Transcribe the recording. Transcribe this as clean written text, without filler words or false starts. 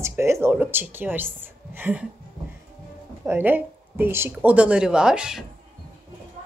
Böyle zorluk çekiyoruz. Böyle değişik odaları var.